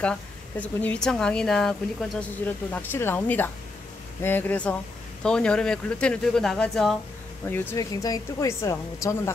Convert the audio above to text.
그래서 군위 위천강이나 군위권 저수지로 또 낚시를 나옵니다. 네, 그래서 더운 여름에 글루텐을 들고 나가죠. 요즘에 굉장히 뜨고 있어요. 저는.